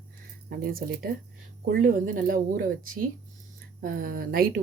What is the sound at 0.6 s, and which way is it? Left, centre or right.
Speech, right.